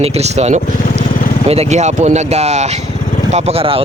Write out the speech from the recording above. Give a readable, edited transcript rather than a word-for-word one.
Ni Cristo, ano? May-ada gihapon nagpapakaraot.